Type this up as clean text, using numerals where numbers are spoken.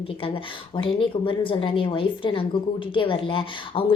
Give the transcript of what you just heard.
கேட்காங்க. உடனே குமரன் சொல்கிறாங்க, என் ஒய்ஃப்ட்ட நான் அங்கே கூட்டிகிட்டே வரல, அவங்க.